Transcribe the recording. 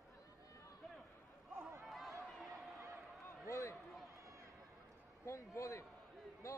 Body. Kong body. No.